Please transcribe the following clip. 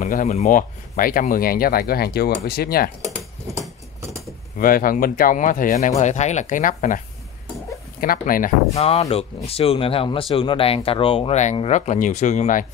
Mình có thể mình mua 710.000 giá tại cửa hàng chưa cần phí ship nha. Về phần bên trong á, thì anh em có thể thấy là cái nắp này nè, cái nắp này nè, nó được xương nè, thấy không? Nó xương nó đang caro, nó đang rất là nhiều xương trong đây.